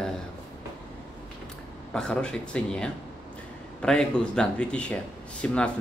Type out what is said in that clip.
По хорошей цене. Проект был сдан в 2017.